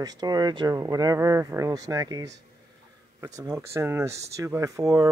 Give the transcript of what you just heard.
Storage or whatever for little snackies. Put some hooks in this 2x4.